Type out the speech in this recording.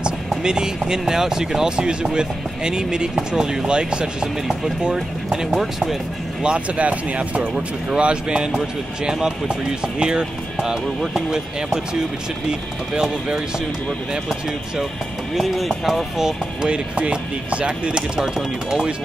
MIDI in and out, so you can also use it with any MIDI controller you like, such as a MIDI footboard, and it works with lots of apps in the App Store. It works with GarageBand, works with JamUp, which we're using here. We're working with Amplitube. It should be available very soon to work with Amplitube. So a really, really powerful way to create exactly the guitar tone you've always wanted.